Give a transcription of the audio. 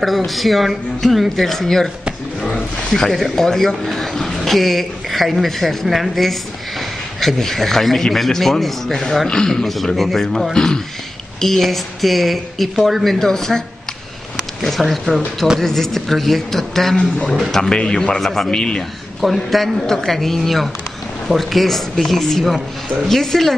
Producción del señor Peter Odio, que Jaime Fernández, Jaime Jiménez Pons, perdón, Jaime no se preocupe, Jiménez Pons, y Paul Mendoza, que son los productores de este proyecto tan bonito, tan bello para la familia, con tanto cariño, porque es bellísimo. Y es el